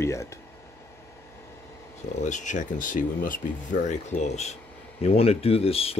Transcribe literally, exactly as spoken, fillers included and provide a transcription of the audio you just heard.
Yet. So let's check and see. We must be very close. You want to do this.